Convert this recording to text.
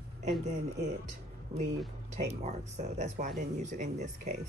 and then it leave tape marks. So that's why I didn't use it in this case.